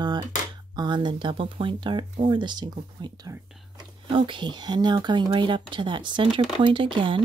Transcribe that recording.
Not on the double point dart or the single point dart. Okay, and now coming right up to that center point again.